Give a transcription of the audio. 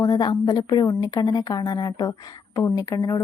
പോകുന്നത് അമ്പലപ്പുഴ ഉണ്ണിക്കണ്ണനെ കാണാനാട്ടോ. അപ്പോൾ ഉണ്ണിക്കണ്ണനോട്